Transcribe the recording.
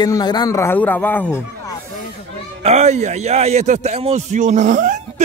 Tiene una gran rajadura abajo. Ay, ay, ay, esto está emocionante.